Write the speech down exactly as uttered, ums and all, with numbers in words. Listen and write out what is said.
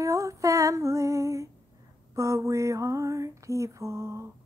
Your family, but we aren't evil.